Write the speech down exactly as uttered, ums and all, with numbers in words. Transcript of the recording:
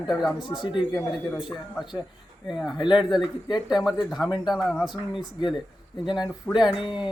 आमी C C T V कॅमेरेचेर अशें मातशें हायलायट जालें की तेच टायमार ते धा मिनटान हांगासून मीस गेले तेंच्यानी. आनी फुडें आनी.